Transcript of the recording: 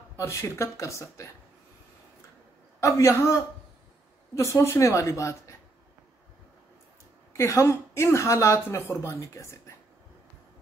और शिरकत कर सकते हैं। अब यहाँ जो सोचने वाली बात है कि हम इन हालात में कुर्बानी कैसे दें।